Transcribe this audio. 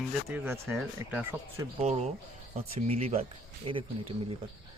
জাতীয় গাছের একটা সবচেয়ে বড় হচ্ছে মিলিবাগ। এই দেখুন, এটা মিলিবাগ।